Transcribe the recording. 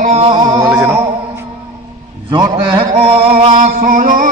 যতেক আছয়।